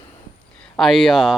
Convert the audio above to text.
I